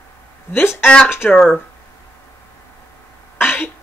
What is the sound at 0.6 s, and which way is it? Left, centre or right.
Speech, left.